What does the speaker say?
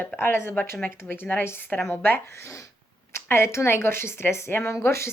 Ale zobaczymy, jak to wyjdzie. Na razie się staram o B. Ale tu najgorszy stres. Ja mam gorszy